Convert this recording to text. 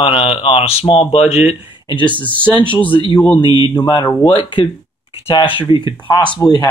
on a small budget, and just essentials that you will need no matter what catastrophe could possibly happen.